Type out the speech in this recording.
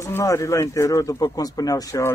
Buzunare la interior, după cum spuneau și alții.